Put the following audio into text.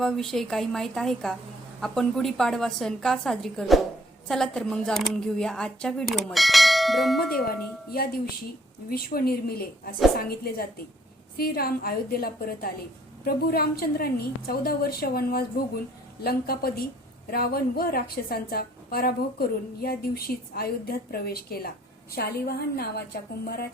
विषयी काही माहीत आहे का? आपण गुढीपाडवा सण का साजरी करतो? चला तर मग जाणून घेऊया आजच्या व्हिडिओमध्ये. ब्रह्मदेवाने या दिवशी विश्व निर्मिले असे सांगितले जाते. श्रीराम अयोध्येला परत आले. प्रभू रामचंद्रांनी 14 वर्ष वनवास भोगून लंकापती रावण व राक्षसांचा पराभव करून या दिवशीच अयोध्यात प्रवेश केला. शालिवाहन नावाच्या कुंभाराच्या.